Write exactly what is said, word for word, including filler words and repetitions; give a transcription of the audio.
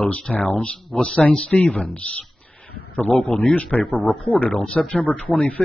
Those towns was Saint Stephen's. The local newspaper reported on September twenty-fifth.